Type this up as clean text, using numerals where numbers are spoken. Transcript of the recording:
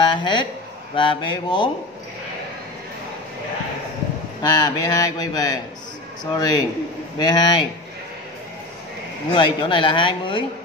Hết và B4. À, B2 quay về, sorry, B2. Như vậy chỗ này là 20.